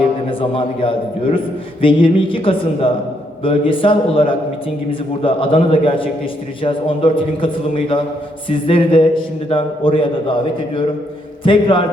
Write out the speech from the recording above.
Deme zamanı geldi diyoruz. Ve 22 Kasım'da bölgesel olarak mitingimizi burada Adana'da gerçekleştireceğiz. 14 ilin katılımıyla sizleri de şimdiden oraya da davet ediyorum. Tekrar.